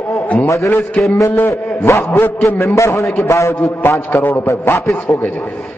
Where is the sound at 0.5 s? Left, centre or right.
Left.